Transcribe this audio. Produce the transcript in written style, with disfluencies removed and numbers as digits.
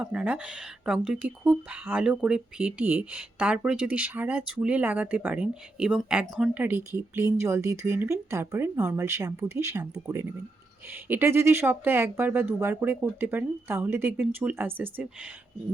আপনারা টক দইকে খুব ভালো করে ফেটিয়ে তারপরে যদি সারা চুলে লাগাতে পারেন এবং 1 ঘন্টা রেখে প্লেন জল দিয়ে ধুয়ে নেবেন, তারপরে নর্মাল শ্যাম্পু দিয়ে শ্যাম্পু করে নেবেন। এটা যদি সপ্তাহে একবার বা দুবার করে করতে পারেন, তাহলে দেখবেন চুল আস্তে আস্তে।